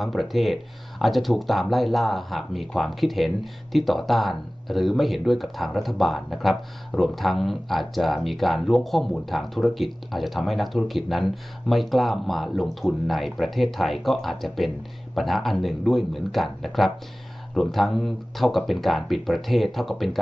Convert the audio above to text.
ทั้งประเทศ อาจจะถูกตามไล่ล่าหากมีความคิดเห็นที่ต่อต้านหรือไม่เห็นด้วยกับทางรัฐบาลนะครับ รวมทั้งอาจจะมีการล้วงข้อมูลทางธุรกิจ อาจจะทำให้นักธุรกิจนั้นไม่กล้ามาลงทุนในประเทศไทยก็อาจจะเป็นปัญหาอันหนึ่งด้วยเหมือนกันนะครับ รวมทั้งเท่ากับเป็นการปิดประเทศ เท่ากับเป็น